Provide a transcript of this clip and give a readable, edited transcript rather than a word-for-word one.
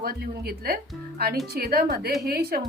लिहून घेतले आणि छेदामध्ये हे 100.